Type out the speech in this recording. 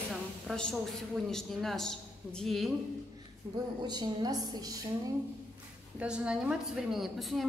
Прошел сегодняшний наш день, был очень насыщенный. Даже на анимацию времени нет. Но сегодня